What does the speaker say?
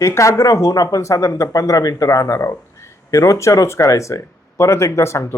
एकाग्र होऊन आपण साधारणतः 15 मिनिटं राहणार आहोत. हे रोजच्या रोज करायचं आहे. परत एकदा सांगतो.